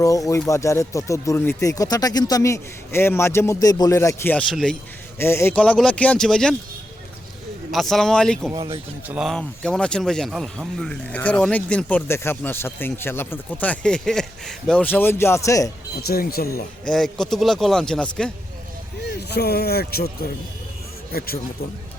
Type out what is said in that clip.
ওই বাজারে তত দুর্নীতি। এই কথাটা কিন্তু আমি মাঝে মধ্যে বলে রাখি আসলেই। এই কলাগুলা কে আনছে ভাইজান? আসসালামু আলাইকুম। ওয়ালাইকুম সালাম। কেমন আছেন ভাইজান? আলহামদুলিল্লাহ। একেবারে অনেক দিন পর দেখা আপনার সাথে ইনশাল্লাহ। আপনাদের কোথায় ব্যবসা বাণিজ্য আছে? আচ্ছা ইনশাল্লাহ। কতগুলা কলা আনছেন আজকে? 100-100-র মতন।